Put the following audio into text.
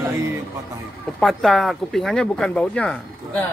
Patah itu. Patah kupingannya bukan bautnya. Bukan.